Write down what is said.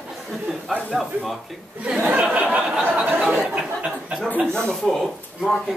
I love marking. Number four, marking.